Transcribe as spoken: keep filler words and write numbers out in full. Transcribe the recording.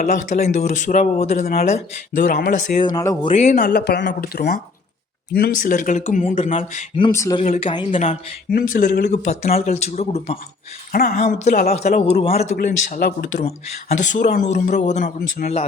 அல்லாஹ் தஆலா இந்த ஒரு சூறாவை ஓதுறதுனால, இந்த ஒரு அமலை செய்கிறதுனால ஒரே நாளில் பலனை கொடுத்துருவான். இன்னும் சிலர்களுக்கு மூன்று நாள், இன்னும் சிலர்களுக்கு ஐந்து நாள், இன்னும் சிலர்களுக்கு பத்து நாள் கழித்து கூட கொடுப்பான். ஆனால் ஆக மொத்தத்தில் அல்லாஹ் தஆலா ஒரு வாரத்துக்குள்ளே இன்ஷா அல்லாஹ் கொடுத்துருவான். அந்த சூறா நூறு முறை ஓதணும் அப்படின்னு சொன்னால.